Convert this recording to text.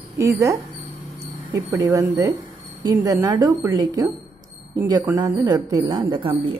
இதை இப்படி வந்து இந்த நடு புள்ளிக்கும் இங்கே கொண்டாந்து நிறுத்திடலாம் இந்த கம்பியை.